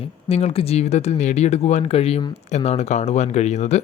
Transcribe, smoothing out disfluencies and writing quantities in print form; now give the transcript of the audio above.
നിങ്ങൾക്ക് ജീവിതത്തിൽ നേടിയെടുക്കുവാൻ കഴിയും എന്നാണ് കാണുവാൻ കഴിയുന്നത്.